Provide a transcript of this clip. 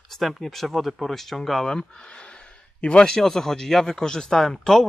Wstępnie przewody porozciągałem. I właśnie o co chodzi? Ja wykorzystałem tą